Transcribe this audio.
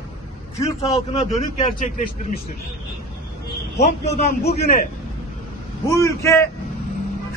Kürt halkına dönük gerçekleştirmiştir. Komplodan bugüne bu ülke